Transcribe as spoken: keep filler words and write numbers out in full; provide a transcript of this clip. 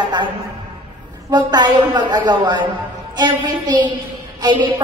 Huwag tayong mag-agawan. Everything ay may.